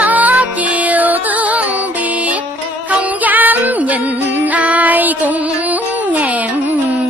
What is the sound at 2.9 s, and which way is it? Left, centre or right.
Music, right.